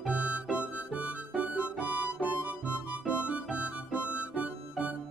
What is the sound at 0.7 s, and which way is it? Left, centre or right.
Music, right.